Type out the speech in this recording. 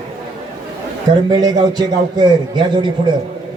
करंबेळे गावचे गावकर घ्या जोडी पुढं.